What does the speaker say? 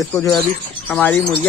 इसको जो है अभी हमारी मुर्गियाँ।